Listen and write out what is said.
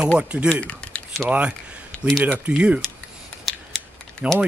What to do, so I leave it up to you. The only